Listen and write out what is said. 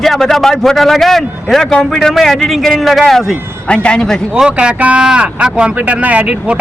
જે આ બધા બાર ફોટા લગાવે ને, એટલે કોમ્પ્યુટરમાં એડિટિંગ કરીને લગાયા છે. અને તાની પછી? ઓ કાકા, આ કોમ્પ્યુટરના એડિટ ફોટા.